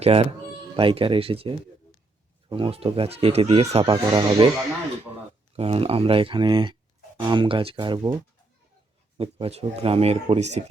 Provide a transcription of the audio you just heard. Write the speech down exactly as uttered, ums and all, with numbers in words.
পাইকার পাইকার এসেছে, সমস্ত গাছ কেটে দিয়ে সাফা করা হবে, কারণ আমরা এখানে আম গাছ কাটবো। দেখতে পাচ্ছ গ্রামের পরিস্থিতি।